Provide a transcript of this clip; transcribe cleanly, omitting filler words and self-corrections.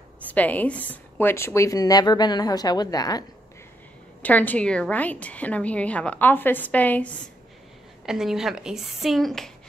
Space, which we've never been in a hotel with that. Turn to your right, and over here you have an office space. And then you have a sink.